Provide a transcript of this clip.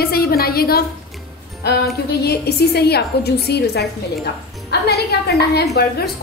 से ही बनाइएगा क्योंकि ये इसी से ही आपको जूसी रिजल्ट मिलेगा। अब मैंने क्या करना है, बर्गर्स।